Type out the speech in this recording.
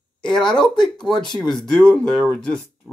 And I don't think what she was doing there was just